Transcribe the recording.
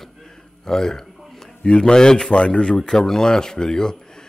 I use my edge finders we covered in the last video.